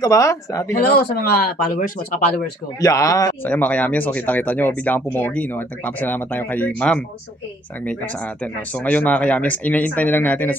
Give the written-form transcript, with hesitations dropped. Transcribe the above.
Ka ba? Sa ating Hello sa mga followers mo, sa followers ko. Yeah. So ayan mga kayamyas, so kita-kita nyo, bigla akong pumogi, no? At nagpapasalamat tayo kay ma'am sa nag-makeup sa atin, no? So ngayon mga kayamyas, inaintay na lang natin na